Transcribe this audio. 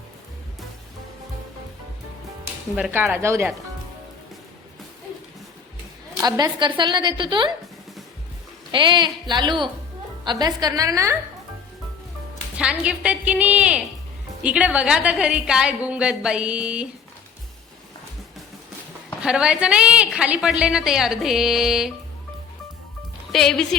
बरं, काढा, जाऊ द्या आता. अभ्यास करसाल ना त्यातून? ए लालू, अभ्यास करणार ना? छान गिफ्ट आहेत की नाही? इकडे बघा तर घरी काय गुंग आहेत बाई. हरवायचं नाही, खाली पडले ना ते अर्धे. ते एबीसी.